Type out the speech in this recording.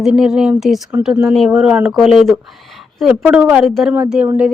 నిర్ణయం తీసుకుంటుందని ఎవరూ అనుకోలేదు. ఎప్పుడు వారిద్దరి మధ్య ఉండేది.